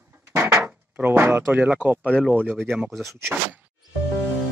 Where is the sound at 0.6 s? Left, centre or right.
Right.